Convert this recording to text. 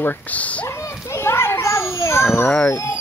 Works. All right.